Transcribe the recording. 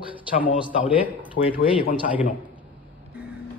Chamos da·ode toe toe iakon cha·aignok.